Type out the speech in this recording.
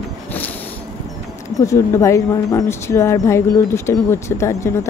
প্রচণ্ড বাড়ির মানুষ ছিল আর ভাইগুলোর দুষ্টামি করছে, তার জন্য।